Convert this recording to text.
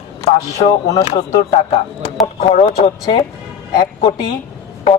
569 টাকা। মোট খরচ হচ্ছে 1 কোটি।